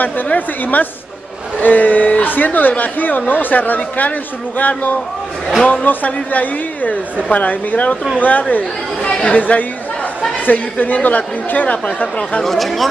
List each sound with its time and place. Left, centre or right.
0.0 s speech: left
12.4 s speech: centre